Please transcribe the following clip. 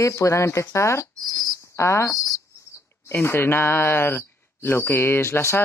Puedan empezar a entrenar lo que es las